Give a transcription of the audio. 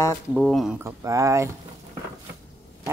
กบุ้งเข้าไป